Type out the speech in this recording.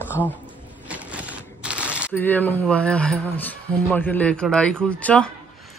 खाओ। तो ये मंगवाया है आज मम्मा के लिए कढ़ाई कुलचा।